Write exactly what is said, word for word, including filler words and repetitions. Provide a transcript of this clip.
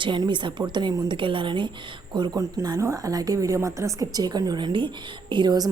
చేయండి. మీ సపోర్ట్తో నేను ముందుకెళ్ళాలని కోరుకుంటున్నాను. అలాగే వీడియో మాత్రం స్కిప్ చేయకుండా చూడండి. ఈరోజు.